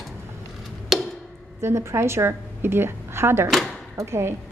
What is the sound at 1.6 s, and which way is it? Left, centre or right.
A woman's voice, right.